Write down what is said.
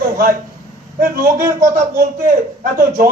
ভাই, এই রোগের কথা বলতে এত।